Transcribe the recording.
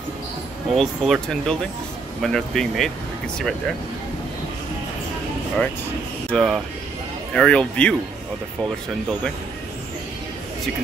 Old Fullerton building when they're being made. You can see right there. All right. The aerial view of the Fullerton building. So you can